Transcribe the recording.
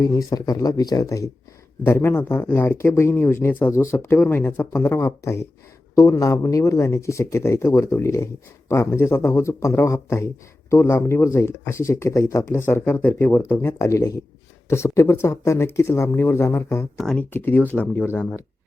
बहिणी सरकारला विचारत आहेत. दरम्यान आता लाडक्या बहीण योजनेचा जो सप्टेंबर महिन्याचा 15वा हप्ता आहे तो लांबणीवर जाण्याची शक्यता इथं वर्तवलेली आहे. पहा, म्हणजेच आता हो जो 15वा हप्ता आहे तो लांबणीवर जाईल अशी शक्यता इथं आपल्या सरकारतर्फे वर्तवण्यात आलेली आहे. तर सप्टेंबरचा हप्ता नक्कीच लांबणीवर जाणार का आणि किती दिवस लांबणीवर जाणार?